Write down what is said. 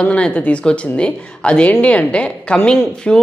అయితే తీసుకొచ్చింది. అదేంటి అంటే కమింగ్ ఫ్యూ